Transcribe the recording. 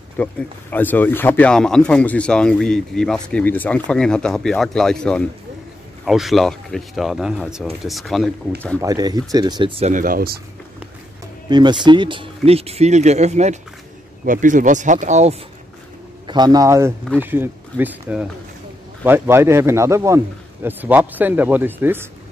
Also ich habe ja am Anfang, muss ich sagen, wie die Maske, wie das angefangen hat, da habe ich auch gleich so einen Ausschlag gekriegt da. Ne? Also das kann nicht gut sein. Bei der Hitze, das setzt ja nicht aus. Wie man sieht, nicht viel geöffnet, aber ein bisschen was hat auf. Kanal, why they have another one? A swab center, what is this?